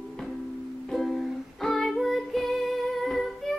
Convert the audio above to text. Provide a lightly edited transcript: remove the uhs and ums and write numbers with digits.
I would give you.